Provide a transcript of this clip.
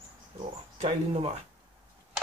Ja, geile Nummer.